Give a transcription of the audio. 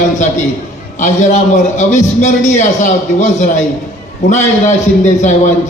साठी अजरामर अविस्मरणीय असा दिवस राहील. पुन्हा एकदा शिंदे साहेबांचे.